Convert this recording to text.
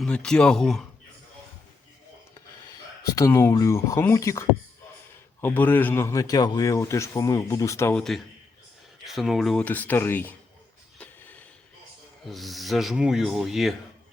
На тягу встановлюю хомутик. Обережно натягую, я його теж помив, буду ставити, встановлювати старий. Зажму його, є.